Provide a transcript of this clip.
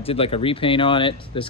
Did like a repaint on it. This